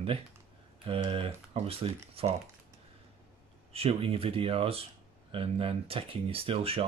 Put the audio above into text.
Obviously for shooting your videos and then taking your still shots.